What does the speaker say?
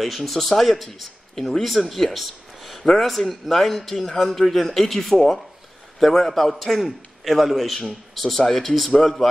Societies in recent years, whereas in 1984 there were about 10 evaluation societies worldwide.